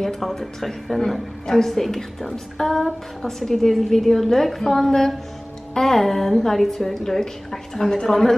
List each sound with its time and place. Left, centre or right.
0.0 s a woman's voice: centre